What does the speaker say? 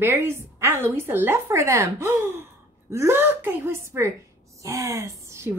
Berries Aunt Louisa left for them. Look, I whisper. Yes, she